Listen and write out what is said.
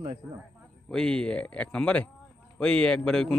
ওই এক নম্বরে, ওই একবারে ওই কোন।